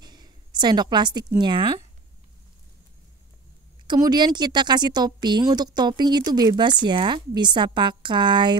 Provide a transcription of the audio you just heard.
sendok plastiknya. Kemudian kita kasih topping. Untuk topping itu bebas ya, bisa pakai